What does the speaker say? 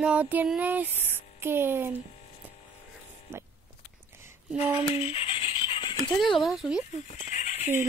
No tienes que... Bye. No. ¿En serio lo vas a subir? Sí.